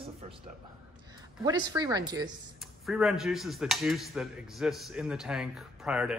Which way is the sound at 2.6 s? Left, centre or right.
Centre.